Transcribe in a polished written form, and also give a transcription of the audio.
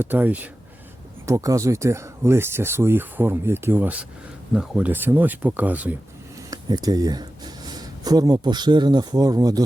Питають, показуйте листя своїх форм, які у вас знаходяться. Ну ось показую, яке є. Форма поширена, форма.